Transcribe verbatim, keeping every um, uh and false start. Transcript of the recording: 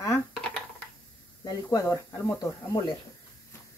A la licuadora, al motor, a moler.